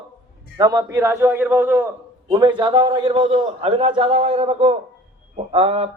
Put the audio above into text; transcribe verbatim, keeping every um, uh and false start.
ನಮ್ಮ ಪಿ ರಾಜು ಆಗಿರ್ಬೋದು, ಉಮೇಶ್ ಜಾಧವ್ ಅವರಾಗಿರ್ಬೋದು, ಅವಿನಾಶ್ ಜಾಧವ್ ಆಗಿರ್ಬೇಕು. ಆ,